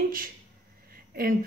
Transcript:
And.